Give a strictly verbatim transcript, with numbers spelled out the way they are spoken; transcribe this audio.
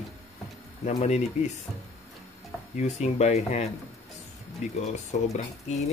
Na maninipis using by hand because sobrang init.